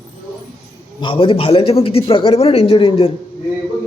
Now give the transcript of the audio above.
बाबा, ते भाल्यांचे पण किती प्रकार आहे पण, डेंजर डेंजर.